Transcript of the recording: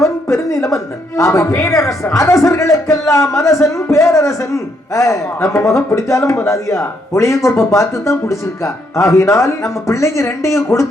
பெருநில மன்னன். பேரரசன். அரசர்களுக்கெல்லாம் அரசன் பேரரசன். நம்ம முகம் பிடிச்சாலும் வராதியா? புளியங்கொப்ப பார்த்து தான் பிடிச்சிருக்கா. ஆகையினால் நம்ம பிள்ளைங்க ரெண்டையும் கொடுத்து.